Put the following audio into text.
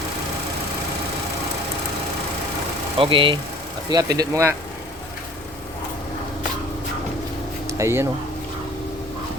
Okay. Sige, pindot mo nga. Ayan oh.